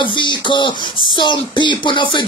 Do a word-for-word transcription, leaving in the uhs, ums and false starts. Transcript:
Vehicle. Some people not for